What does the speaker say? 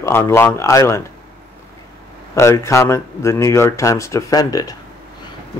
On Long Island, a comment the New York Times defended.